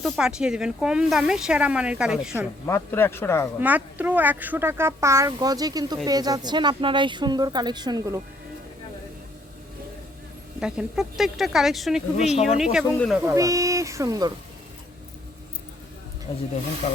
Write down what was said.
তো পাঠিয়ে দিবেন। কম দামে সেরা মানের কালেকশন। মাত্র 100 টাকা গজ। মাত্র 100 টাকা পার গজে কিন্তু পেয়ে যাচ্ছেন আপনারা এই সুন্দর কালেকশনগুলো। দেখেন, প্রত্যেকটা কালেকশনই খুবই ইউনিক এবং খুবই সুন্দর। এই যে দেখেন।